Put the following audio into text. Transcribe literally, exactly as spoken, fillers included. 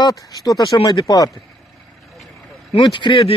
Și tot așa mai departe. Nu te crede.